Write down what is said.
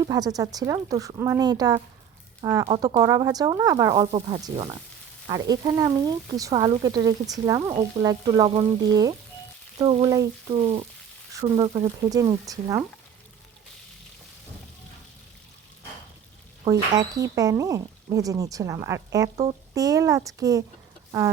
ভাজা চাচ্ছিলাম, তো মানে এটা অত কড়া ভাজাও না, আবার অল্প ভাজিও না। আর এখানে আমি কিছু আলু কেটে রেখেছিলাম, ওগুলা একটু লবণ দিয়ে তো ওগুলা একটু সুন্দর করে ভেজে নিচ্ছিলাম। ওই একই প্যানে ভেজে নিচ্ছিলাম। আর এত তেল আজকে।